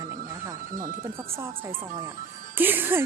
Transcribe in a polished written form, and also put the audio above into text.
อย่างเงี้ยค่ะ ถนนที่เป็นซอกๆซอยๆอ่ะกี้เคย